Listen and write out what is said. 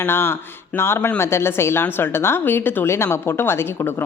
வேணாம், நார்மல் மெத்தடில் செய்யலான்னு சொல்லிட்டு தான் வீட்டு தூளே நம்ம போட்டு வதக்கி கொடுக்குறோம்.